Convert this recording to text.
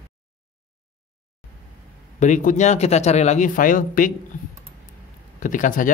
Berikutnya kita cari lagi file pic. Ketikkan saja.